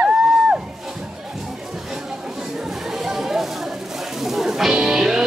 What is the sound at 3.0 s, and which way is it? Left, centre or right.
Chatter, centre.